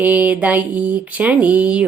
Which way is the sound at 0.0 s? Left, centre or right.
Right.